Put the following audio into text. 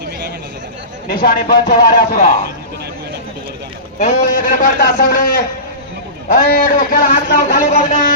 निशाणी पंच वाऱ्या सुरा. एक नंबर तासवले. डोक्याला हात लावून खाली बघणार.